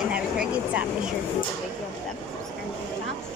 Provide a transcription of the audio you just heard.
And before it gets out, be sure to give a big thumbs up, subscribe to my channel.